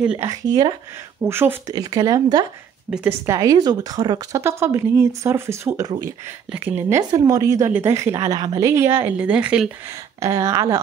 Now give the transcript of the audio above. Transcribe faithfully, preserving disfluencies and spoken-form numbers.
الأخيرة وشفت الكلام ده، بتستعيذ وبتخرج صدقة بنية صرف سوء الرؤية. لكن للناس المريضة اللي داخل على عملية، اللي داخل آه على.